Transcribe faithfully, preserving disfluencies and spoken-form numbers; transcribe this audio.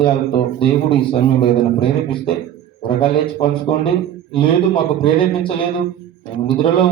హృదయాలతో దేవుడు ఈ సమయంలో ఏదైనా ప్రేరేపిస్తే త్వరగా లేచి పంచుకోండి. లేదు, మాకు ప్రేరేపించలేదు, మేము నిద్రలో.